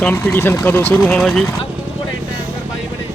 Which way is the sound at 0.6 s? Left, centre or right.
Left.